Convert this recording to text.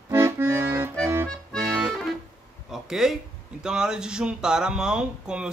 Ok? Então, na hora de juntar a mão, como eu